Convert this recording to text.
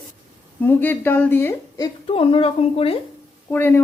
মুগের ডাল দিয়ে একটু অন্যরকম করে করে নেওয়া।